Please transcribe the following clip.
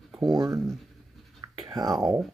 Corn, cow.